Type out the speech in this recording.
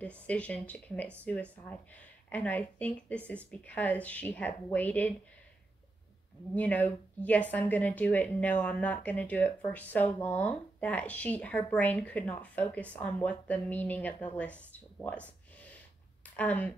Decision to commit suicide. And I think this is because she had waited, you know, yes, I'm going to do it, no, I'm not going to do it for so long that her brain could not focus on what the meaning of the list was.